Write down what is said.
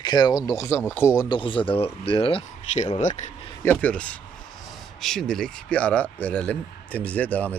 K19'a mı K19'a da diyor şey olarak yapıyoruz. Şimdilik bir ara verelim. Temizliğe devam edelim.